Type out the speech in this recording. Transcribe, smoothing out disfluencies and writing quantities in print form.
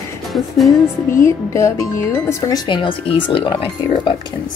This is the W. The Springer Spaniel is easily one of my favorite Webkinz.